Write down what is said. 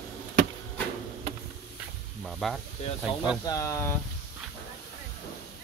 Mở bát thành công.